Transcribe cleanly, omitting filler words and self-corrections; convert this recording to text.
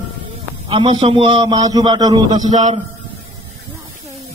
आमा समूह माजुबाट रु 10,000।